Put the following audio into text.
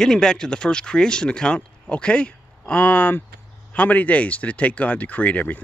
Getting back to the first creation account, okay, how many days did it take God to create everything?